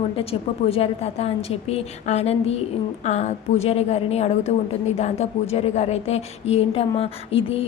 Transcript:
ఉంటే చెప్పు పూజారి తాత అని చెప్పి ఆనంది ఆ పూజారి గారిని అడుగుతూ ఉంటుంది. దాంతో పూజారి గారు అయితే ఏంటమ్మా ఇది?